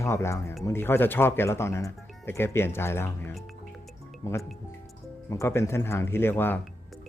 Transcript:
ชอบแล้วเนี่ยบางทีเขาจะชอบแกแล้วตอนนั้นนะแต่แกเปลี่ยนใจแล้วเนี่ย มันก็เป็นเส้นทางที่เรียกว่า